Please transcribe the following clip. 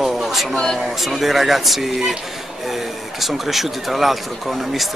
Sono dei ragazzi che sono cresciuti tra l'altro con Mr.